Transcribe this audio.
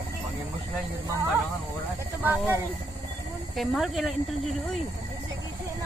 Mangimos lang yun ma'am ba ang oras. Ito bata rin. Kay mahal kay lang entrance diri oy. Sige.